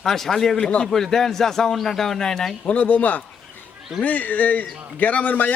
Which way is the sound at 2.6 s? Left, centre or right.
Left.